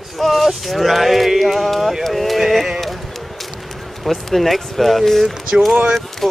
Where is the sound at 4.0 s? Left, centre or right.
Centre.